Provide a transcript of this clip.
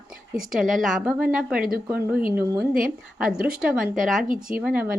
ಇಷ್ಟೆಲ್ಲ ಲಾಭವನ್ನು ಪಡೆದುಕೊಂಡು ಇನ್ನು ಮುಂದೆ ಅದೃಷ್ಟವಂತರಾಗಿ ಜೀವನವನ್ನು.